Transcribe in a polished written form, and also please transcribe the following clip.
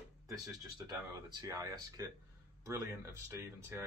This is just a demo of the TIS kit. Brilliant of Steve and TIS.